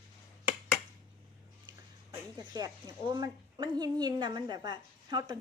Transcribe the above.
อันนี้จะแซ่บเนี่ย โอ้ มันหินๆ นะ มันแบบว่าเฮาต้อง